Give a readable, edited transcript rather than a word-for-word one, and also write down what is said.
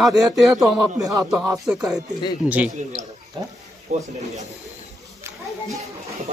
रहते हैं तो हम अपने हाथों हाथ से कहते हैं। जी।